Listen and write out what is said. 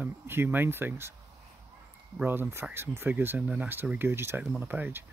humane things rather than facts and figures and then asked to regurgitate them on a page.